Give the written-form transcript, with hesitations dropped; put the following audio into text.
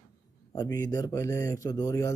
अभी इधर पहले 102 रियाल।